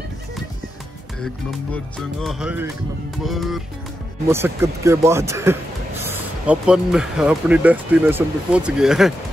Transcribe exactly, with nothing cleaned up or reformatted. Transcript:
एक नंबर जगह है, एक नंबर। मशक्कत के बाद अपन अपनी डेस्टिनेशन पे पहुंच गए हैं।